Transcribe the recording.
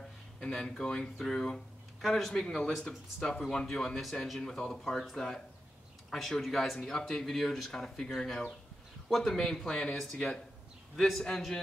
And then going through, kind of just making a list of stuff we want to do on this engine with all the parts that I showed you guys in the update video, just kind of figuring out what the main plan is to get this engine.